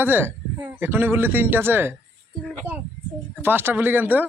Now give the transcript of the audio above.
আছে? এখনই বললি তিনটে আছে, পাঁচটা বললি কেন তো?